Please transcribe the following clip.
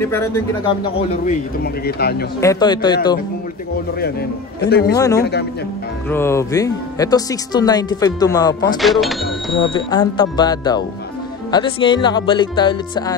Pero ito yung ginagamit niya colorway. Ito makikita nyo. Ito. Nagmumulticolor yan. Ayan. Ito yung mismo ginagamit niya. Grabe. Ito 6 to 95 to mga pangs. Pero grabe, Anta Badaw. At least ngayon nakabalik tayo ulit sa